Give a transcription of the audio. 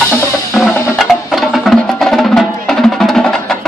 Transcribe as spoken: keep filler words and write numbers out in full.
(no speech)